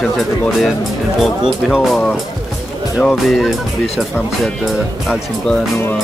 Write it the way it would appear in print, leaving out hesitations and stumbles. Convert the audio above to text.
Känns jättebra. Det är en bra grupp vi har. Och ja, vi ser fram till att allting börjar nu.